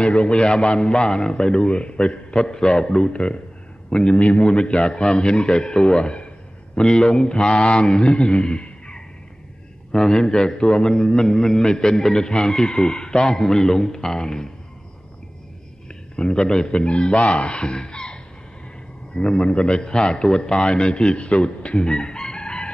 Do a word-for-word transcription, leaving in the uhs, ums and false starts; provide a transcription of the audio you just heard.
ในโรงพยาบาลบ้านะไปดูไปทดสอบดูเถอะ มันจะมีมูลมาจากความเห็นแก่ตัว มันหลงทาง ความเห็นแก่ตัวมันมันมันไม่เป็นไปในทางที่ถูกต้องมันหลงทาง มันก็ได้เป็นบ้า แล้วมันก็ได้ฆ่าตัวตายในที่สุด